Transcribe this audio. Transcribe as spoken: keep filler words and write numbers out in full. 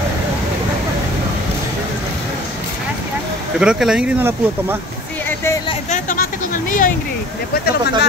Gracias. Yo creo que la Ingrid no la pudo tomar. Sí, este, la, entonces tomaste con el mío, Ingrid. Después te lo mandamos.